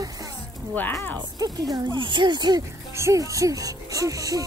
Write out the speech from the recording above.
Wow.